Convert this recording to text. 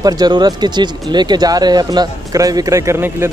पर जरूरत की चीज लेके जा रहे हैं अपना क्रय विक्रय करने के लिए।